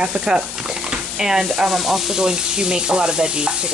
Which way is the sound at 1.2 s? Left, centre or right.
Centre.